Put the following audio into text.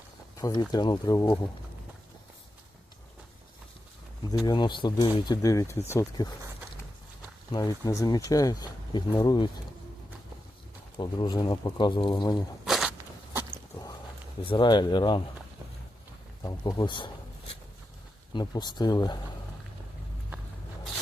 Повітряну тривогу 99,9% навіть не замічають, ігнорують. То дружина показувала мені, то Ізраїль, Іран, там когось не пустили.